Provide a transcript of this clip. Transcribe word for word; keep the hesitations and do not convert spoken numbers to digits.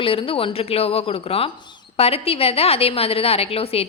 இருந்து ஒன்றரை கிலோவாக கொடுக்குறோம். பருத்தி விதை அதே மாதிரி தான் அரை கிலோ சேர்த்து.